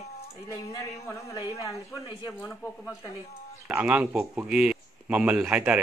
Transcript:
ꯑꯗꯩ ꯂꯩꯃꯤꯟꯅꯔꯤꯕ ꯏꯃꯨꯡ ꯃꯅꯨꯡꯗ ꯂꯩꯔꯤꯕ ꯃꯌꯥꯝꯁꯦ ꯄꯨꯟꯅ ꯏꯆꯦ ꯃꯣꯍꯟꯅ ꯄꯣꯛꯄꯃꯛꯇꯅꯤ꯫ ꯑꯉꯥꯡ ꯄꯣꯛꯄꯒꯤ ꯃꯃꯜ ꯍꯥꯏꯇꯥꯔꯦ꯫